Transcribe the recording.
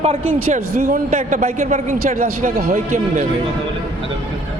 Parking charge 2 ঘন্টা একটা বাইকের পার্কিং চার্জ 80 টাকা হয় কেমনে ভাই?